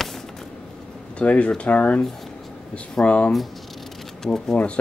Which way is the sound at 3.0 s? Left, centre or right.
Left.